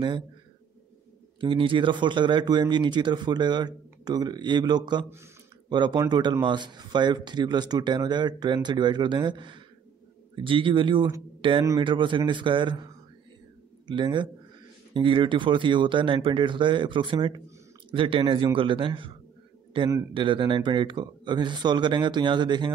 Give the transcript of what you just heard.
क्योंकि नीचे की तरफ फोर्स लग रहा है, 2 mg नीचे की तरफ फोर्स लगेगा तो ए ब्लॉक का, और upon total mass 5 3 + 2 10 हो जाएगा, 10 से डिवाइड कर देंगे। जी की वैल्यू 10 मीटर पर सेकंड स्क्वायर लेंगे क्योंकि ग्रेविटी फोर्स ये होता है 9.8 होता है अप्रोक्सीमेट, इसे 10 एज्यूम कर लेते हैं, 10 ले लेते हैं 9.8 को। अब इसे सॉल्व करेंगे तो यहाँ से देखेंगे।